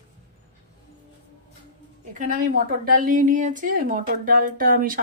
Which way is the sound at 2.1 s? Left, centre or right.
Right.